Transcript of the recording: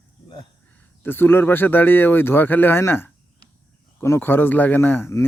তো চুলোর পাশে দাঁড়িয়ে ওই ধোয়া খেলে হয় না, কোনো খরচ লাগে না।